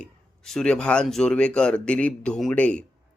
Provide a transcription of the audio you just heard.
Suryabhan Jorwekar, Dilip Dhongade.